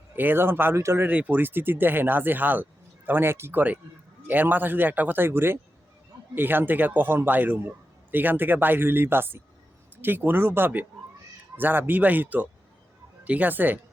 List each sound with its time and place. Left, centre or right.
0.2 s speech: right
1.0 s speech: right